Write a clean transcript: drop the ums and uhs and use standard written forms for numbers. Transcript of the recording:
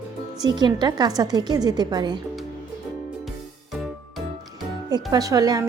চিকেনটা কাঁচা থেকে যেতে পারে। এক পাশ হলে আমি